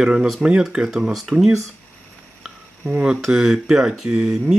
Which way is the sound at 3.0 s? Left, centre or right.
Centre.